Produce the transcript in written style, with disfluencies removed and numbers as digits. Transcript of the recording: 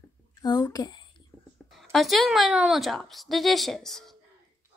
Okay. I was doing my normal jobs, the dishes.